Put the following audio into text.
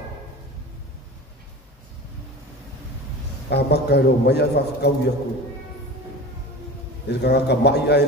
Amata e le omai ae faafetaui atu i le tagata ma'i ae.